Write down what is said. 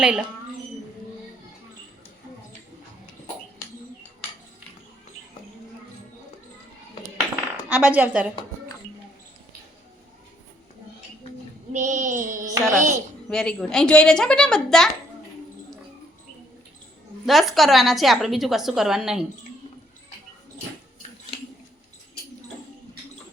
લઈ લો. આ બાજુ આવતા રહો. બે. સરસ, વેરી ગુડ. અહીં જોઈ રહ્યા છે બેટા બધા? 10 કરવાના છે આપણે, બીજું કશું કરવાનું નહીં.